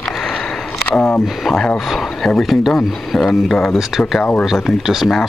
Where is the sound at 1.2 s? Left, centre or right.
Centre.